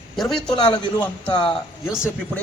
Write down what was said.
20 తులాల విలువ అంతా యోసేపు ఇప్పుడు.